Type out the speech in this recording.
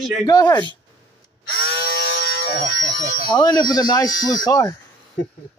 Go ahead. I'll end up with a nice blue car.